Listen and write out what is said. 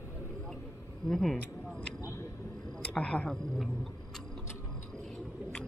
ఆహా.